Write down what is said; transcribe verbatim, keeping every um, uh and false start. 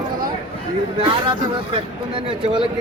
పెట్టుకుందని వచ్చే వాళ్ళకి.